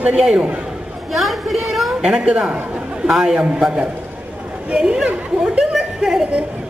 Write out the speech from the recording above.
சரியாயிரும். யாருக்கு சரியாயிரும்? எனக்கு தான். I am பகர். என்ன கொடுமை சார் இது.